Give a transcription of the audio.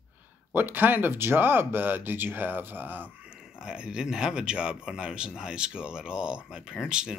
What kind of job did you have? I didn't have a job when I was in high school at all. My parents didn't.